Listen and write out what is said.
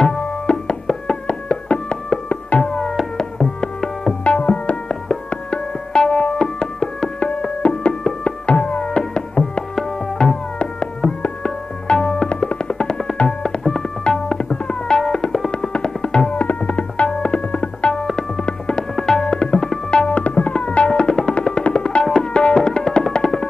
(no speech)